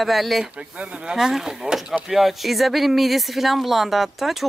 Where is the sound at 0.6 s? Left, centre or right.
Right.